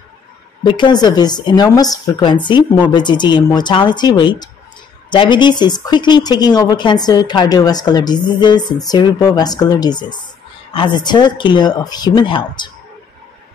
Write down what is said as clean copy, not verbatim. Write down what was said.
Because of its enormous frequency, morbidity, and mortality rate, diabetes is quickly taking over cancer, cardiovascular diseases, and cerebrovascular disease as a third killer of human health.